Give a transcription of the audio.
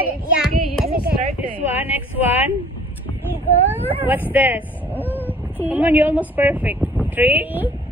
Yeah. Okay, you just start this one. Next one. What's this? Come on, you're almost perfect. Three.